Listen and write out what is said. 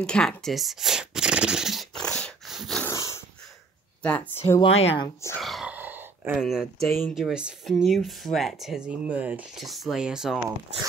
Cactus. That's who I am. And a dangerous new threat has emerged to slay us all.